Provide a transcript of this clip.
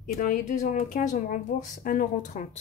Et dans les 2,15 €, on me rembourse 1,30 €.